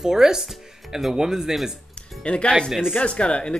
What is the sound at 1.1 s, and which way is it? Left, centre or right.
Speech, centre.